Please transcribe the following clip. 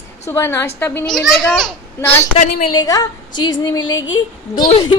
सुबह नाश्ता भी नहीं मिलेगा, नाश्ता नहीं मिलेगा, चीज़ नहीं मिलेगी, दूध नहीं।